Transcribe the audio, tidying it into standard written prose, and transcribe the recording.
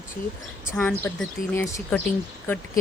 छान पद्धतीने अशी कट.